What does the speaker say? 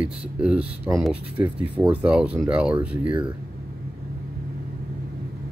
Is almost $54,000 a year.